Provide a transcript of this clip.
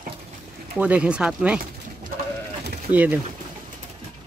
वो देखें साथ में, ये देखो।